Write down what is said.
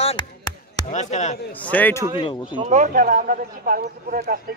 সেই ঠুকলো। সুন্দর খেলা আমরা দেখছি পার্বতীপুরের কাছ থেকে।